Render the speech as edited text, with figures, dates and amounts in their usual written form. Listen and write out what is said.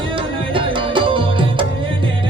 આવ્યો રે.